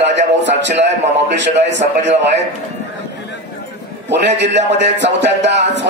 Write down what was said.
राजाभाऊ साक्षीला आहे, माऊली आहे, संभाजीराव आहेत. पुणे जिल्ह्यामध्ये चौथ्यांदा आज.